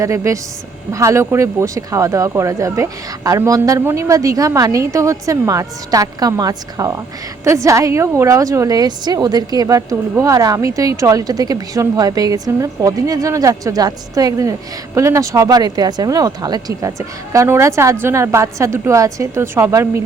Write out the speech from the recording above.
বেশ ভালো করে বসে খাওয়া দাওয়া করা যাবে। আর মন্দারমণি বা দীঘা মানেই তো হচ্ছে মাছ, টাটকা মাছ খাওয়া। তো যাই হোক, ওরাও চলে এসছে, ওদেরকে এবার তুলবো। আর আমি তো এই ট্রলিটা দেখে ভীষণ ভয় পেয়ে গেছিলাম, মানে কদিনের জন্য যাচ্ছ? যাচ্ছি তো একদিনের। বললে না সবার এতে আছে। আমি বললাম ও তাহলে ঠিক আছে, কারণ ওরা চারজন আর বাচ্চা দুটো আছে, তো সবার মিলিয়ে।